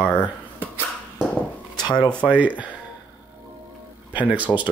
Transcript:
Our Title Fight appendix holster.